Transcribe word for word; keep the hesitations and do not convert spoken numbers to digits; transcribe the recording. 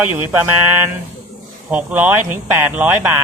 อยู่ประมาณ หกร้อยถึงแปดร้อย บาท